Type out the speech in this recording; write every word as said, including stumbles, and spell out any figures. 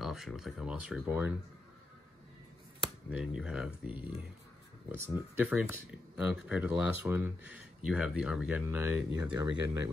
Option with like a Monster Reborn. And then you have the, what's different um, compared to the last one, you have the Armageddon Knight, you have the Armageddon Knight.